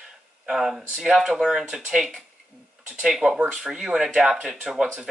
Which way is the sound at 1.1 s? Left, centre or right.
Centre.